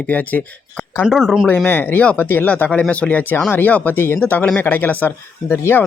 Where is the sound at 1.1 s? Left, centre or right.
Centre.